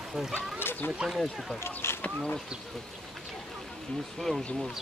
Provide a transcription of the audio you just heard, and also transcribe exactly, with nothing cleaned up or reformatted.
Наклоняйся так. На лошадь стой. Не стой, он же может.